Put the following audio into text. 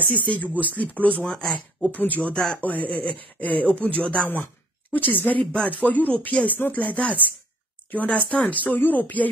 See say you go sleep, close one eye, open the other one, which is very bad. For Europe here, it's not like that. You understand? So Europe here,